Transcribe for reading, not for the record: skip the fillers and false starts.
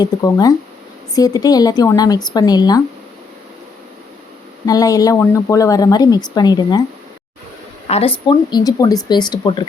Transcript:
சேர்த்துக்கோங்க. சேர்த்துட்டு எல்லாத்தையும் ஒன்றா மிக்ஸ் பண்ணிடலாம். நல்லா எல்லாம் ஒன்று போல் வர்ற மாதிரி மிக்ஸ் பண்ணிவிடுங்க. அரை ஸ்பூன் இஞ்சி பூண்டு பேஸ்ட்டு போட்டிருக்கேன்.